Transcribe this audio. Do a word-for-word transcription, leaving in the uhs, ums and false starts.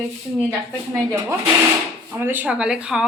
একটু নিয়ে ডাক্তারখানায় যাব। আমাদের সকালে খাওয়া।